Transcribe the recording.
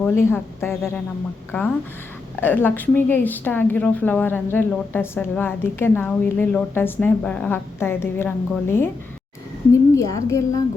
ರಂಗೋಲಿ ಹಾಕ್ತಾ ಇದ್ದಾರೆ ನಮ್ಮಕ್ಕ. ಲಕ್ಷ್ಮಿಗೆ ಇಷ್ಟ ಆಗಿರೋ ಫ್ಲವರ್ ಅಂದರೆ ಲೋಟಸ್ ಅಲ್ವಾ, ಅದಕ್ಕೆ ನಾವು ಇಲ್ಲಿ ಲೋಟಸ್ನೇ ಹಾಕ್ತಾ ಇದ್ದೀವಿ ರಂಗೋಲಿ. ನಿಮ್ಗೆ ಯಾರಿಗೆಲ್ಲ.